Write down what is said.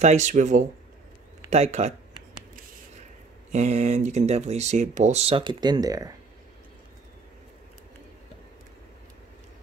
Thigh swivel, thigh cut, and you can definitely see it ball socket in there.